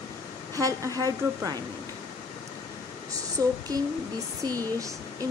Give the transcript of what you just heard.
Hydropriming, soaking the seeds in